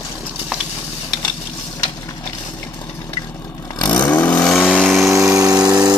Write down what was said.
(no speech)